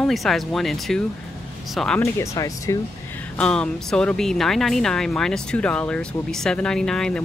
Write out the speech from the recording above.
Only size 1 and 2, so I'm gonna get size 2. So it'll be $9.99 minus $2 will be $7.99. Then